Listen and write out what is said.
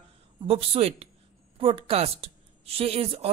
Burp Suite broadcast. She is